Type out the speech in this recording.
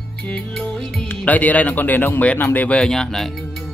Đây thì đây là con Denon MS5DV nhá. Đấy.